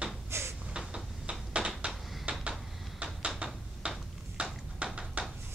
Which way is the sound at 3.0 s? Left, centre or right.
Right.